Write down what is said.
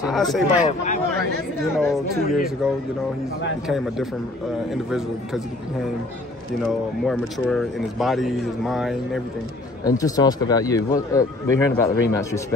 I say about, 2 years ago, he became a different individual because he became, more mature in his body, his mind, everything. And just to ask about you, we're hearing about the rematch with